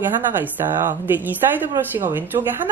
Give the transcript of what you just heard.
하나가 있어요. 근데 이 사이드 브러쉬가 왼쪽에 하나.